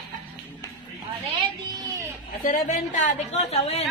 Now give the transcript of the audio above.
Ready! Hace reventa, de cosa, Wen?